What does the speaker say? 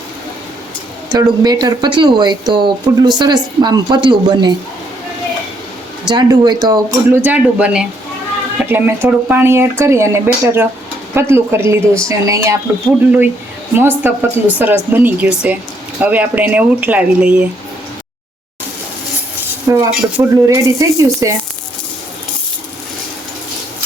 થોડુંક બેટર પતલું હોય તો પુડલું સરસ આમ પતલું બને, જાડું હોય તો પુડલું જાડું બને. એટલે મેં થોડુંક પાણી એડ કરી અને બેટર પતલું કરી લીધું છે અને અહીંયા આપણું પુડલું મસ્ત પતલું સરસ બની ગયું છે. હવે આપણે એને ઉઠલાવી લઈએ. તો આપણું પુડલું રેડી થઈ ગયું છે.